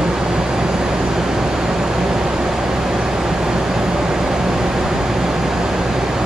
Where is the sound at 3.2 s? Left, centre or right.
Centre.